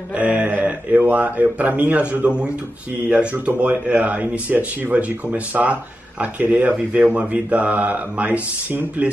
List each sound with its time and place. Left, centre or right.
0.1 s speech: centre